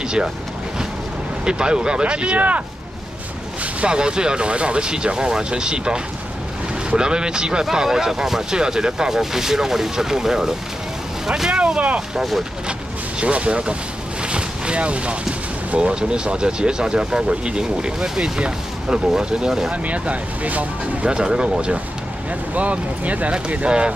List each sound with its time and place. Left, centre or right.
1.4 s speech: right
3.8 s speech: right
11.6 s speech: right
12.2 s speech: centre
13.2 s speech: right
14.2 s boat: right
15.8 s speech: right
19.7 s speech: right
21.0 s speech: right
22.5 s speech: right